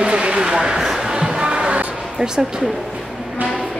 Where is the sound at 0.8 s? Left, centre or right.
Centre.